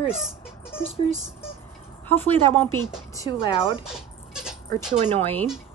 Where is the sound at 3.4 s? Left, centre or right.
Centre.